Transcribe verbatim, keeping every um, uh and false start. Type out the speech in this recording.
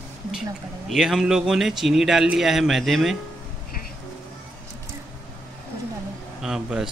ये हम लोगों ने चीनी डाल लिया है मैदे में। हाँ बस।